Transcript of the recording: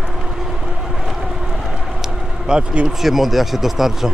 Patrz i ucz się młody, jak się dostarcza.